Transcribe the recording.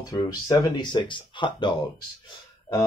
Through 76 hot dogs.